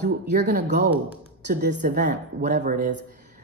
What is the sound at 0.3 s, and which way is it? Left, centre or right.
Speech, right.